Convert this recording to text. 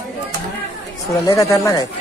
सुरले का त्यांना काय?